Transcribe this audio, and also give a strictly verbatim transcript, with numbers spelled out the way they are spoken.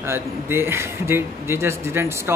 Uh, they, they, they just didn't stop.